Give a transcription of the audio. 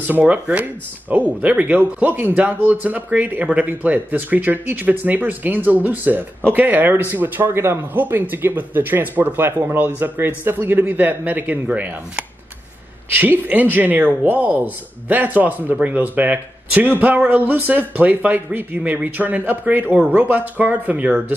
Some more upgrades. Oh, there we go. Cloaking Dongle, it's an upgrade, and whenever you play it, this creature and each of its neighbors gains elusive. Okay, I already see what target I'm hoping to get with the transporter platform and all these upgrades. Definitely going to be that Medic Engram. Chief Engineer Walls. That's awesome to bring those back. 2 power elusive, play, fight, reap. You may return an upgrade or robot card from your